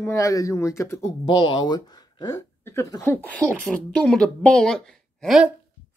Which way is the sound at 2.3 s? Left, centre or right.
Left.